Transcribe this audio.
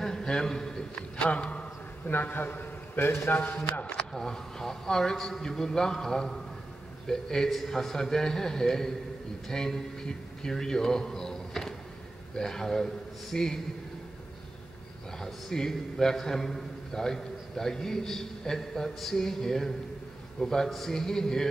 בעתם, ונתנה הארץ יבולה, ועץ השדה ייתן פריו, והשיג לחם דיש את בציר, ובציר.